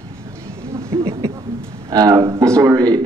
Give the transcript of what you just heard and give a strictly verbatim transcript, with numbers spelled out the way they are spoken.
Um, the story.